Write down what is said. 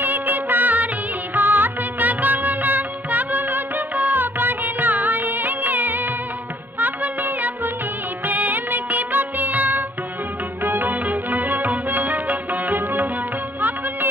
की साड़ी हाथ का कंगना सब मुझको पहनाएंगे। अपनी अपनी प्रेम की बतियाँ, अपनी।